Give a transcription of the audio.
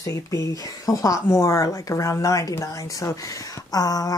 They'd be a lot more, like around 99. So